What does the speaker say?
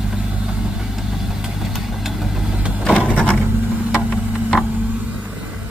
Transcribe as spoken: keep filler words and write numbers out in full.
(no speech)